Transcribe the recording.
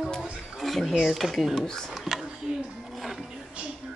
And here's the goose.